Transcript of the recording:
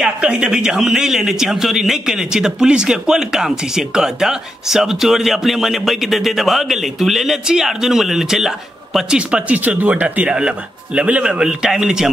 कहि देबही जे हम नहीं लेने छी, हम चोरी नहीं केने छी, तऽ पुलिस के कोन काम छै से कह तऽ। सब चोर जे अपने मने बैक देतै तऽ भऽ गेलै। तू लेने छी, अर्जुन में लेने छै, ला 25-2500 दूटा तीरा लेबै लेबै लेबै, टाइम नहीं छै।